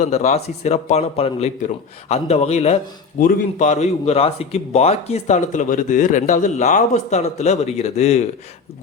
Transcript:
அந்த ராசி சிறப்பான பலன்களை பெறும். அந்த வகையில் குருவின் பார்வை உங்கள் ராசிக்கு பாக்கியஸ்தானத்தில் வருது, ரெண்டாவது லாபஸ்தானத்தில் வருகிறது.